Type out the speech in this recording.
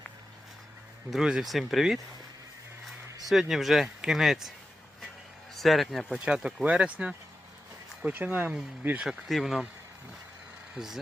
Друзі, всім привіт! Сьогодні вже кінець серпня, початок вересня. Починаємо більш активно з